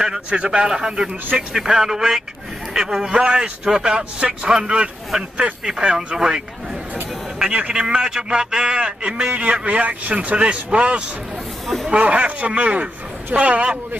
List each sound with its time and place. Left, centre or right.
0.5 s speech: centre
3.1 s a man's voice: right
11.6 s snake: centre
11.9 s a man's voice: right